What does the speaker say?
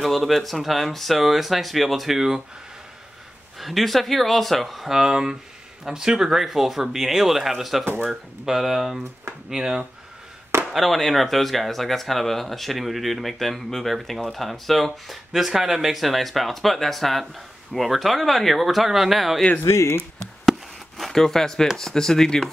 A little bit sometimes, so it's nice to be able to do stuff here also. I'm super grateful for being able to have this stuff at work, but you know, I don't want to interrupt those guys. Like, that's kind of a shitty move to do, to make them move everything all the time. So this kind of makes it a nice balance, but that's not what we're talking about here. What we're talking about now is the Go Fast Bits. This is the